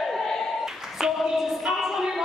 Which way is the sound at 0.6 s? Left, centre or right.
Centre.